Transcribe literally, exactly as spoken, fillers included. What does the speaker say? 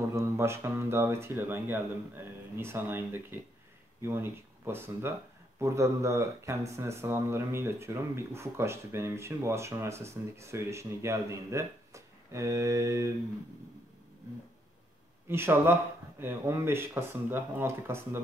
Ordu'nun başkanının davetiyle ben geldim e, Nisan ayındaki U on iki kupasında. Buradan da kendisine selamlarımı iletiyorum. Bir ufuk açtı benim için Boğaziçi Üniversitesi'ndeki söyleşini geldiğinde. Ee, İnşallah on beş Kasım'da, on altı Kasım'da.